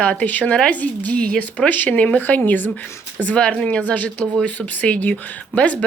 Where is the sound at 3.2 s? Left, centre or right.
Left.